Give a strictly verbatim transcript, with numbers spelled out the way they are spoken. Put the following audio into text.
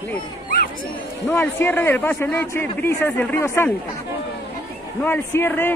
Mire. No al cierre del vaso de leche Brisas del Río Santa. No al cierre.